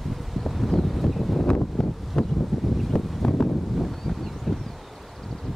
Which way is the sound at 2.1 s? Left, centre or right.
Centre.